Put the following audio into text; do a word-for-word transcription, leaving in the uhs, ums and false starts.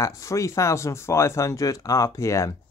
At three thousand five hundred R P M.